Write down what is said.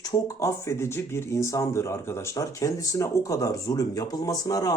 Çok affedici bir insandır arkadaşlar. Kendisine o kadar zulüm yapılmasına rağmen.